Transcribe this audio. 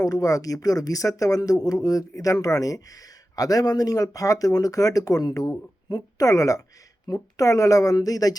உருவாக்கி இப்படி ஒரு விஷத்தை வந்து இதன்றானே, அதை வந்து நீங்கள் பார்த்து கொண்டு கேட்டுக்கொண்டு முட்டாள்களை வந்து இதை.